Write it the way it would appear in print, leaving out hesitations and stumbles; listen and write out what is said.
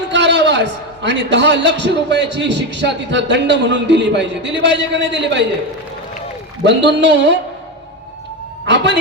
कारावास आणि 10 लक्ष रुपयाची शिक्षा तिथं दंड म्हणून दिली पाहिजे. दिली पाहिजे का नाही दिली पाहिजे? बंधूंनो, आपण.